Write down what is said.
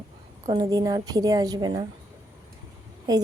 কোনো দিন আর ফিরে আসবে না। এই।